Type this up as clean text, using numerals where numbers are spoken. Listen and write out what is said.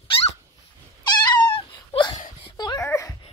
Where?